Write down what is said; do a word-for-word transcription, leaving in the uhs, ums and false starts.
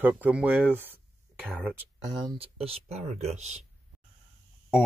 Cook them with carrot and asparagus.